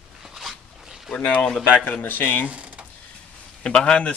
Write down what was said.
We're now on the back of the machine, and behind this